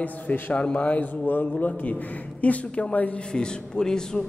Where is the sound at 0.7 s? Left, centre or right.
Left.